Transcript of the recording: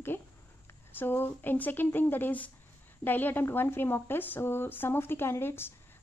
Okay, so in second thing, that is daily attempt one free mock test. So some of the candidates